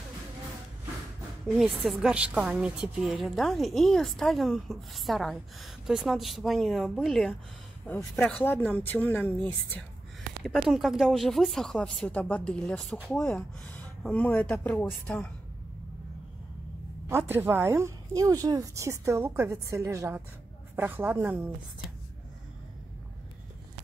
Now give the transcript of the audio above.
Вместе с горшками теперь, да, и ставим в сарай. То есть надо, чтобы они были в прохладном темном месте. И потом, когда уже высохло все это бадилля сухое, мы это просто отрываем, и уже чистые луковицы лежат в прохладном месте.